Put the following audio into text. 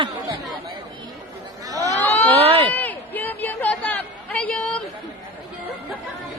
เฮ้ย ยืมโทรศัพท์ให้ยืม